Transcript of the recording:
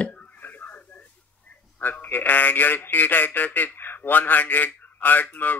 Okay, and your street address is 100 Ardmore.